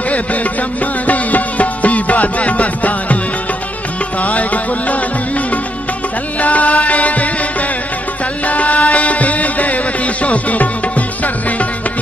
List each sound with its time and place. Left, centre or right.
0.1 s music: left
4.2 s music: left
6.4 s music: left
8.5 s music: left